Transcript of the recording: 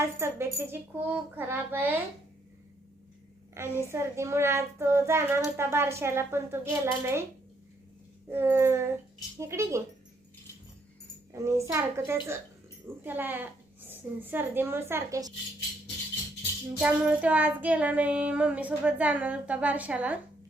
आज तब्येत त्याची खूप खराब आहे आणि सर्दीमुळे आज तो जाणार होता बारशाला, पण तो गेला नाही. इकडे घे. आणि सारखं त्याचं त्याला सर्दीमुळे सारखे, त्यामुळे तो आज गेला नाही. मम्मीसोबत जाणार होता बारशाला.